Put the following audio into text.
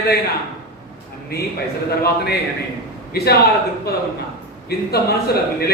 ఏదైనా అన్నీ పైసల తర్వాతనే అనే విశాల దృక్పథం ఉన్న వింత మనుషుల.